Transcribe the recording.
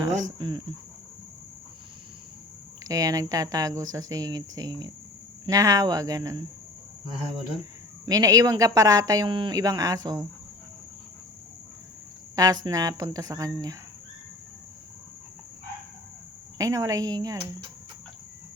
Aso. Kaya nagtatago sa singit-singit. Nahawa, ganun. Mahawa doon. May naiwang gaparata yung ibang aso. Tapos napunta sa kanya. Ay, nawala yung hingal.